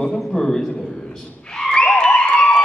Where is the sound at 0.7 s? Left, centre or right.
Left.